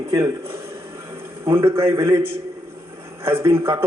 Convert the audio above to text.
Killed. Mundakai village has been cut